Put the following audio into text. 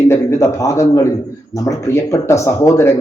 വിവിധ ഭാഗങ്ങളിൽ നമ്മുടെ പ്രിയപ്പെട്ട സഹോദരങ്ങൾ.